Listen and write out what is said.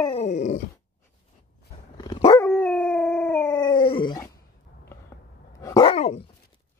(no speech)